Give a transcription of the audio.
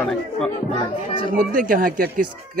लड़ेंगे। अच्छा, मुद्दे क्या हैं, क्या किस?